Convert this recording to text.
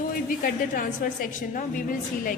So if we cut the transverse section now, we will see like